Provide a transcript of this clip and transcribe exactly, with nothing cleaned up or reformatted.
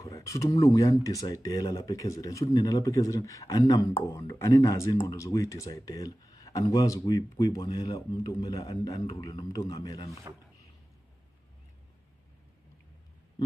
Right. Shuthi umlungu uyanidecidela lapha e K Z N. Shuthi nina lapha e K Z N aninamqondo, aninazo ingqondo zokuyidecidela, anikwazi ukuyibonela umuntu okumele anirule nomuntu ongamele anirule.